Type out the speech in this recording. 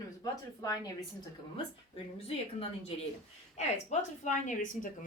Butterfly nevresim takımımız. Ürünümüzü yakından inceleyelim. Evet, Butterfly nevresim takımı.